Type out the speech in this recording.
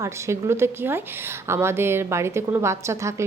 আর সেগুলোতে কী হয়, আমাদের বাড়িতে কোনো বাচ্চা থাকলে।